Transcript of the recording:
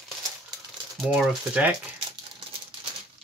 More of the deck.